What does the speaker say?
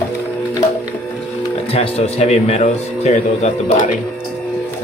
Attach those heavy metals, clear those off the body.